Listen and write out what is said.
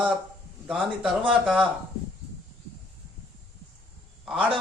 దాని తర్వాత ఆడ.